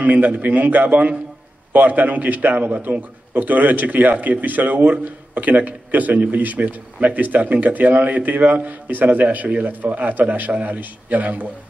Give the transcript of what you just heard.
Mindennapi munkában partnerünk és támogatónk dr. Hörcsik Richárd képviselő úr, akinek köszönjük, hogy ismét megtisztelt minket jelenlétével, hiszen az első életfa átadásánál is jelen volt.